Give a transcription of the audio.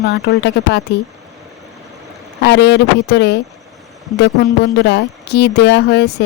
আঁটলটাকে পাতি। আর এর ভিতরে দেখুন বন্ধুরা কি দেয়া হয়েছে।